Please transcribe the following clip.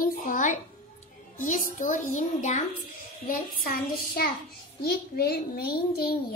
Rainfall is stored in dams, wells and shafts. It will maintain.